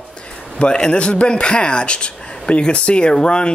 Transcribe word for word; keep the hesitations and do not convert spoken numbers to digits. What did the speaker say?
But, and this has been patched, but you can see it runs.